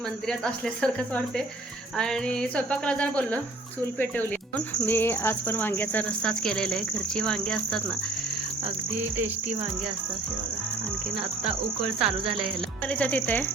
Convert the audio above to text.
मंदिरात असल्यासारखंच वाटते. आणि स्वयंपाकाला जर बोललं, चूल पेटवली. मी आज पण वांग्याचा रस्साच केलेला आहे. घरची वांगी असतात ना, अगदी टेस्टी वांगे असतात. हे बघा, आणखीन आत्ता उकळ चालू झालं आहे ह्याला. तिथे आहे.